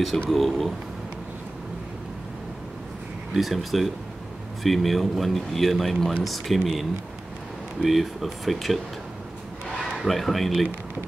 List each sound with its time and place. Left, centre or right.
0.3 s speech: centre
3.3 s speech: centre
9.9 s speech: centre